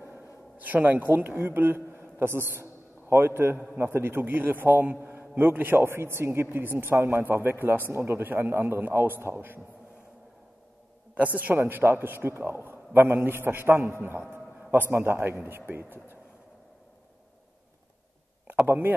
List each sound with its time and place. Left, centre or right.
0.0 s a sound: right
3.7 s a man's voice: right
11.3 s a man's voice: right
11.6 s a man's voice: right
18.7 s a man's voice: right